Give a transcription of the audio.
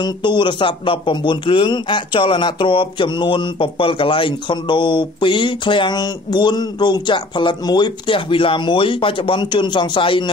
ទូរស័ព្ទ19គ្រឿង អចលនទ្រព្យចំនួន7កន្លែង ខុនដូ2 ឃ្លាំង4 រោងចក្រផលិត1 ផ្ទះវីឡា1។ បច្ចុប្បន្នជនសង្ស័យ។